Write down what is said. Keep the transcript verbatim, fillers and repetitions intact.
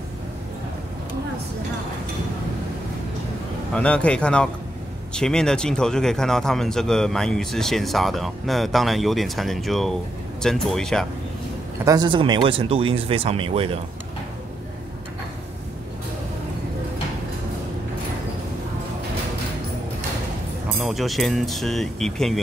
好，那可以看到前面的镜头就可以看到他们这个鳗鱼是现杀的哦。那当然有点残忍，就斟酌一下。但是这个美味程度一定是非常美味的哦。好，那我就先吃一片原。